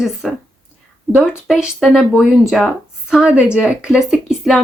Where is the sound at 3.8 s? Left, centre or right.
Centre.